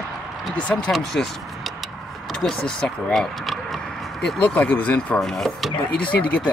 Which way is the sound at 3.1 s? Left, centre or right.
Centre.